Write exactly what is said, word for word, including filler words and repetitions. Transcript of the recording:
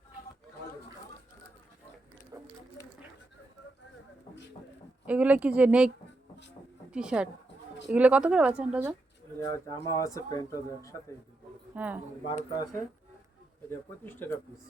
এগুলো কি যে নেক টি শার্ট, এগুলো কত করে পাচ্ছেন ডজন? এটা জামা আছে, প্যান্ট আছে, একসাথে। হ্যাঁ। বারোটা আছে, এটা পঁচিশ টাকা পিস।